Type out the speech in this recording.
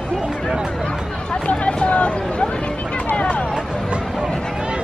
Hustle, hustle. Oh, look at Tinkerbell.